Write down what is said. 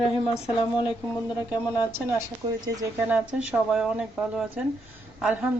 রহিম। আসসালামু আলাইকুম বন্ধুরা, কেমন আছেন? আশা করি যে যেখানে আছেন সবাই অনেক ভালো আছেন।